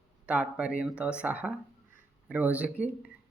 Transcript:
తాత్పర్యంతో సహా రోజుకి.